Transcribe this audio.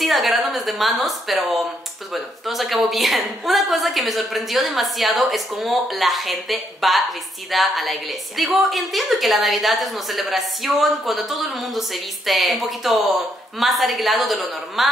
Agarrándome de manos, pero pues bueno, todo se acabó bien. Una cosa que me sorprendió demasiado es cómo la gente va vestida a la iglesia. Digo, entiendo que la Navidad es una celebración cuando todo el mundo se viste un poquito más arreglado de lo normal.